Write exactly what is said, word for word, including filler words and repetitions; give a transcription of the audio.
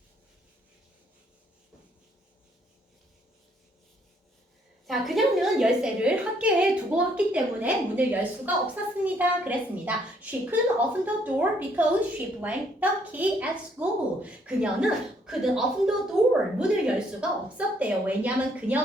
자, 그녀는 열쇠를 학교에 두고 왔기 때문에 문을 열 수가 없었습니다. 그랬습니다. She couldn't open the door because she blanked the key at school. 그녀는 couldn't open the door. 문을 열 수가 없었대요. 왜냐하면 그녀